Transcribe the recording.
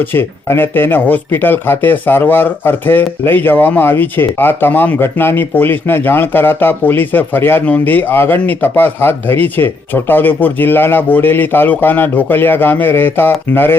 છે અને તેને હોસ્પિટલ ખાતે સારવાર અર્થે લઈ જવામાં આવી છે. આ તમામ ઘટનાની પોલીસને જાણ કરાતા પોલીસે ફરિયાદ નોંધી આગળની તપાસ હાથ ધરી છે. છોટાઉદેપુર જિલ્લાના બોડેલી તાલુકાના ઢોકલિયા ગામે રહેતા નરેશ.